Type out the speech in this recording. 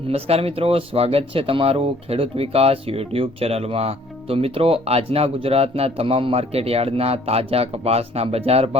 નમસ્કાર મિત્રો, સ્વાગત છે તમારું ખેડૂત વિકાસ યુટ્યુબ ચેનલમાં. તો મિત્રો, આજના ગુજરાતના તમામ માર્કેટ યાર્ડના તાજા કપાસના બજાર ભાવ.